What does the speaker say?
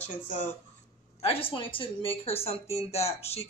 So I just wanted to make her something that she